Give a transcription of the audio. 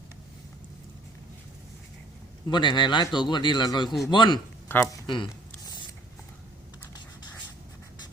บ่ได้ให้หลายตัวงวดนี้ละหน่อยคู่บน ครับ อืม